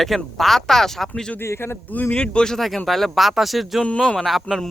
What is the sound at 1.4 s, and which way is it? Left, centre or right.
Speech, left.